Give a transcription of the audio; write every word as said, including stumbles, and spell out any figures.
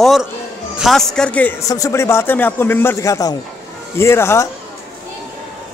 और ख़ास करके सबसे बड़ी बात है, मैं आपको मिंबर दिखाता हूँ। ये रहा।